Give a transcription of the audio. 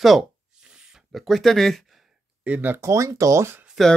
So, the question is, in a coin toss,